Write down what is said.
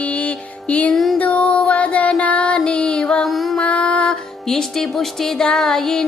ఇందువదనా నీవమ్మా ఇష్టి పుష్టిదాయిని.